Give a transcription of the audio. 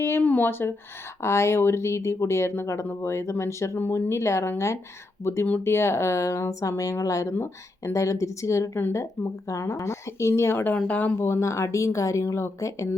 മോശം ആയ ഒരു രീതി കൂടിയായിരുന്നു കടന്നുപോയത്. മനുഷ്യരുടെ മുന്നിലിറങ്ങാൻ ബുദ്ധിമുട്ടിയ സമയങ്ങളായിരുന്നു. എന്തായാലും തിരിച്ചു കയറിയിട്ടുണ്ട്, നമുക്ക് കാണാം. ഇനി അവിടെ ഉണ്ടാകാൻ പോകുന്ന അടിയും കാര്യങ്ങളൊക്കെ.